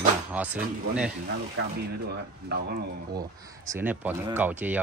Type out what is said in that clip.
Ho xwb nej pom tim kaum ces yog.